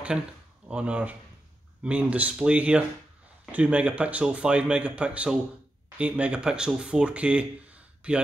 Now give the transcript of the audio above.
On our main display here, 2 megapixel, 5 megapixel, 8 megapixel, 4K, PIR.